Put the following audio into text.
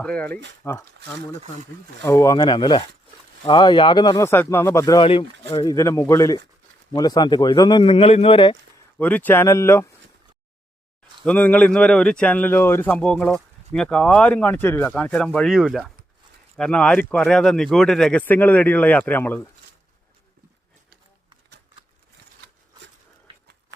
ഭദ്രകാളി ആ മൂലസ്ഥാനത്തേക്ക് പോകും. ഓ, അങ്ങനെയാണല്ലേ. ആ യാഗം നടന്ന സ്ഥലത്ത് നിന്നാണ് ഭദ്രകാളിയും ഇതിന്റെ മുകളിൽ മൂലസ്ഥാനത്തേക്ക് പോയി. ഇതൊന്നും നിങ്ങൾ ഇന്നുവരെ ഒരു ചാനലിലോ ഒരു സംഭവങ്ങളോ നിങ്ങൾക്ക് ആരും കാണിച്ചു തരില്ല, കാണിച്ചു തരാൻ വഴിയുമില്ല. കാരണം ആർക്കും അറിയാതെ നിഗൂഢ രഹസ്യങ്ങൾ തേടിയുള്ള യാത്ര നമ്മളത്.